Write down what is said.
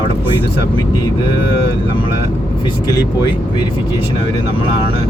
അവിടെ പോയി ഇത് സബ്മിറ്റ് ചെയ്ത് നമ്മൾ ഫിസിക്കലി പോയി വെരിഫിക്കേഷൻ, അവർ നമ്മളാണ്.